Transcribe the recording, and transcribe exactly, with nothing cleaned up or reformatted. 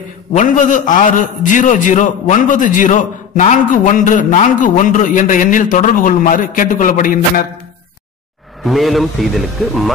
ஒன்பது ஆறு zero zero ஒன்பது ஜீரோ நான்கு ஒன்று நான்கு ஒன்று என்ற எண்ணில் தொடர்பு கொள்ளுமாறு கேட்டுக்கொள்ளப்படுகின்றனர். மேலும் செய்திகளுக்கு.